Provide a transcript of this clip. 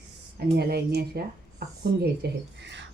आणि या लाईनी अशा आखून घ्यायच्या आहेत.